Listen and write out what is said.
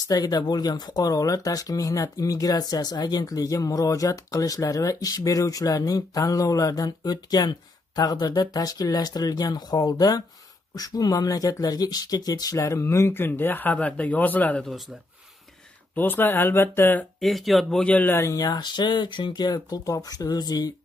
Istagida bo'lgan fuqarolar Tashqi mehnat immigratsiyasi agentligiga murojaat qilishlari va ish beruvchilarning tanlovlardan o'tgan taqdirda tashkillashtirilgan holda ushbu mamlakatlarga ishga ketishlari mumkin, deya xabarda yoziladi, do'stlar. Do'stlar, albatta ehtiyot bo'lganlaring yaxshi, chunki pul topishni o'zi.